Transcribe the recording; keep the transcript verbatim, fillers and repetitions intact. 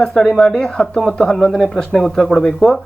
Study ಮಾಡಿ ಹತ್ತು ಮತ್ತು ಹನ್ನೊಂದನೇ ಪ್ರಶ್ನೆಗೆ ಉತ್ತರ ಕೊಡಬೇಕು.